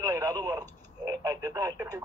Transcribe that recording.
La yidhahdo war ajandaha shirka.